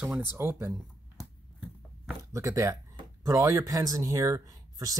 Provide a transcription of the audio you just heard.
So when it's open, look at that. Put all your pens in here for